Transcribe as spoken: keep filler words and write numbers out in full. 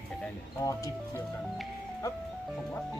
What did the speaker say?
กันได้เลย พอกิจเดียวกัน เอ๊ะผมว่า